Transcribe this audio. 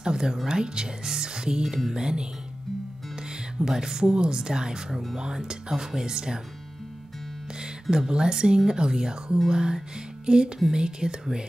Of the righteous feed many, but fools die for want of wisdom. The blessing of Yahuwah, it maketh rich.